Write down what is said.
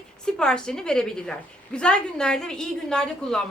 Siparişlerini verebilirler. Güzel günlerde ve iyi günlerde kullanmayı.